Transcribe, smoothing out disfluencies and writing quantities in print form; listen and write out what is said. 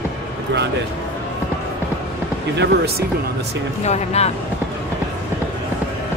Grande. You've never received one on this game. No, I have not.